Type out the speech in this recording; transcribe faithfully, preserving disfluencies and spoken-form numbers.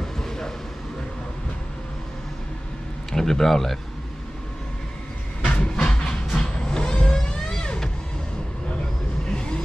Det blir bra, Leif.